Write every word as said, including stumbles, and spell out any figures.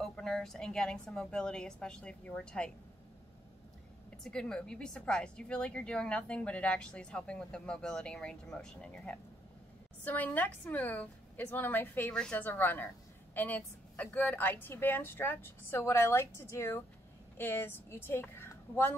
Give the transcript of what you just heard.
Openers and getting some mobility, especially if you were tight. It's a good move. You'd be surprised. You feel like you're doing nothing, but it actually is helping with the mobility and range of motion in your hip. So my next move is one of my favorites as a runner, and it's a good I T band stretch. So what I like to do is you take one